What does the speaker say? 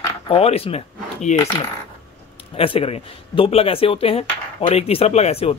और इसमें, ये इसमें ऐसे करके दो प्लग ऐसे होते हैं और एक तीसरा प्लग ऐसे होता है।